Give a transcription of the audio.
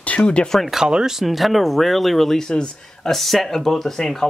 Two different colors. Nintendo rarely releases a set of both the same color.